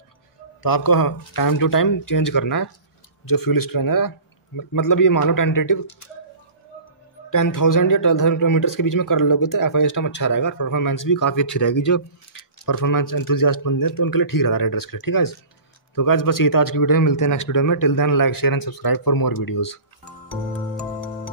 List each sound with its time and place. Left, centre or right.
0.6 s speech: left
7.2 s speech: left